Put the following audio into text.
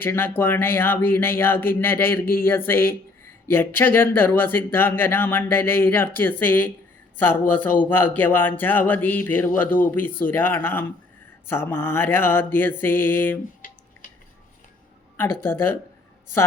ദക്ഷിണക്വാണയാ വീണയാ കിന്നരൈർഗീയസേ യക്ഷഗന്ധർവസിദ്ധാംഗനാമണ്ഡലൈരർച്യസേ സർവസൗഭാഗ്യവാഞ്ചാവതീഭിർവധൂഭിः സുരാണാം സമാരാധ്യസേ. അടുത്തത്.